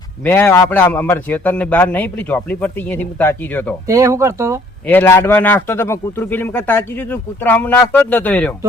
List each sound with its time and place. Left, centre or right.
0.3 s a man's voice: centre
3.8 s speech: centre
4.9 s a man's voice: centre